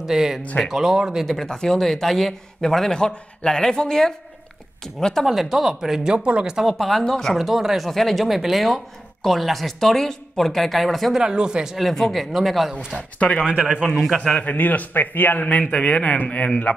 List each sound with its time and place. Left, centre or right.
0.0 s speech: centre
1.2 s a man's voice: centre
5.2 s speech: centre
7.3 s speech: centre
11.1 s speech: centre
11.9 s speech: centre
12.9 s speech: left
13.6 s a man's voice: right
14.1 s a man's voice: centre
14.4 s a man's voice: left
15.6 s speech: left